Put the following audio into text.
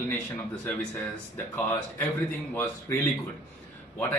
Explanation of the services, the cost, everything was really good. What I